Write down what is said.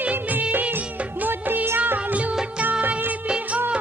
में मोतिया लुटाए भी हो।